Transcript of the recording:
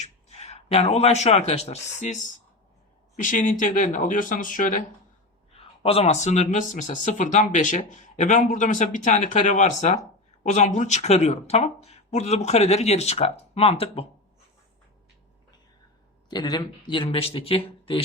Yani olay şu arkadaşlar. Siz bir şeyin integralini alıyorsanız şöyle. O zaman sınırınız mesela 0'dan 5'e. E ben burada mesela bir tane kare varsa o zaman bunu çıkarıyorum. Tamam. Burada da bu kareleri geri çıkardım. Mantık bu. Gelelim 25'teki.